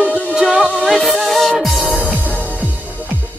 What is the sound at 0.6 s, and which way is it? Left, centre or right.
Music, centre.